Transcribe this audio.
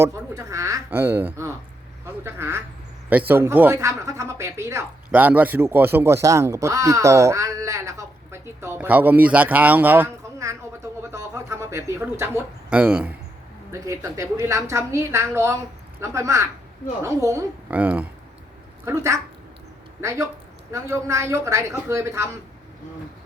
เขารู้จักหา เออ เขารู้จักหา ไปส่งพวก เขาเคยทำอะเขาทำมา8 ปีแล้ว ร้านวัสดุก่อสร้างก็ไปติดต่อ นั่นแหละแล้วเขาไปติดต่อ เขาก็มีสาขาของเขา ของงานอบตอบตเขาทำมา8 ปีเขารู้จักหมด เออ ในเขตตั้งแต่บุรีรัมย์ชำนินางรองลำปลายมาศหนองหงส์ เออ เขารู้จัก นายกอะไรเนี่ยเขาเคยไปทำ